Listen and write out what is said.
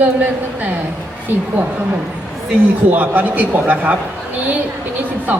เริ่มเล่นตั้งแต่4 ขวบครับผม 4 ขวบ ตอนนี้กี่ขวบแล้วครับ ตอนนี้ปีนี้12